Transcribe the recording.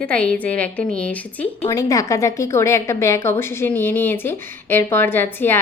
তাই এই যে ব্যাগটা নিয়ে এসেছি। অনেক ধাক্কাধাক্কি করে একটা ব্যাগ অবশেষে নিয়ে নিয়েছি। এরপর যাচ্ছি।